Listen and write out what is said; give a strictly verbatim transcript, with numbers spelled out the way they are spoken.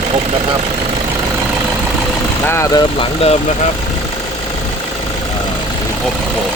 ครบนะครับ หน้าเดิมหลังเดิมนะครับ อ่ามีครบครับผม